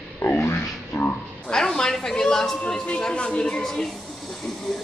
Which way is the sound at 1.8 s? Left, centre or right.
Centre.